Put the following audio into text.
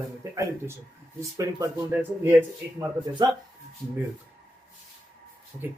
मिळते. ॲलिट्रेशन स्पेलिंग पाठ करून द्यायचं, लिहायचं, एक मार्क त्याचा मिळतो. ओके.